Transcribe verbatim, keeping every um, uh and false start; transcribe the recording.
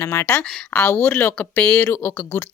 అనమాట. ఆ ఊర్లో ఒక పేరు, ఒక గుర్తు.